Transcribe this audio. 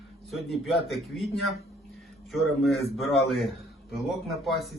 Сьогодні 5 квітня. Вчора ми збирали пилок на пасіці.